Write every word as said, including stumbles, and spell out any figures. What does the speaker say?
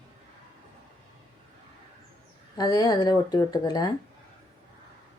அதையும் அதில் ஒட்டி விட்டுக்கலாம்.